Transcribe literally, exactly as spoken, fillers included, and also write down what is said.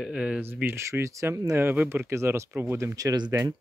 Збільшуються. Виборки зараз проводимо через день.